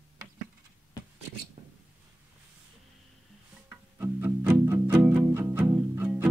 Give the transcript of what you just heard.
(no speech)